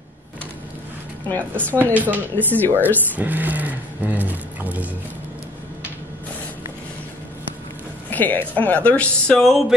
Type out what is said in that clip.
Oh my god, this one is, this is yours. What is it? Okay guys, oh my god, they're so big.